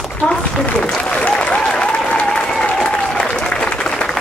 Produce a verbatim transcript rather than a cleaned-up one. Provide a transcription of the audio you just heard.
Hartstikke.